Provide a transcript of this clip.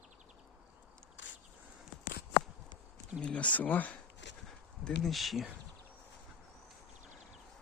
Біля села Дениші.